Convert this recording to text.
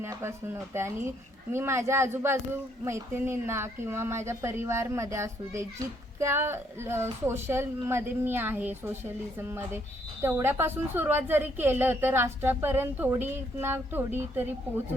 पासून होते. आणि मी माझ्या आजूबाजू मैत्रिणींना किंवा माझ्या परिवारमध्ये असू दे, जितक्या सोशलमध्ये मी आहे, सोशलिझममध्ये, तेवढ्यापासून सुरुवात जरी केलं तर राष्ट्रापर्यंत थोडी ना थोडी तरी पोहोचू.